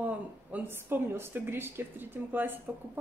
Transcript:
Он вспомнил, что Гришке в третьем классе покупал.